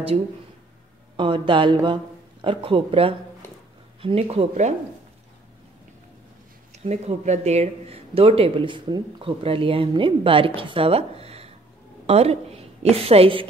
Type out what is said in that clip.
काजू और दालवा और खोपरा। हमने खोपरा 1.5-2 टेबल स्पून खोपरा लिया है हमने बारीक खिसा हुआ। और इस साइज़।